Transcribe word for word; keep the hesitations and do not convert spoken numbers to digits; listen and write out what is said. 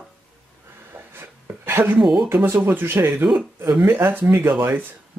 حجمه كما سوف تشاهدون مئة ميجا بايت.